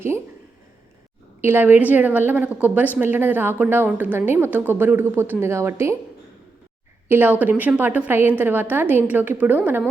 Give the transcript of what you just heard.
ఇలా వేడి చేయడం వల్ల మనకు కొబ్బరి స్మెల్ అనేది రాకుండా ఉంటుందండి. మొత్తం కొబ్బరి ఉడికిపోతుంది కాబట్టి. ఇలా ఒక నిమిషం పాటు ఫ్రై అయిన తర్వాత దీంట్లోకి ఇప్పుడు మనము